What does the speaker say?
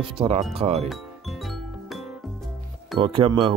دفتر عقاري. وكما.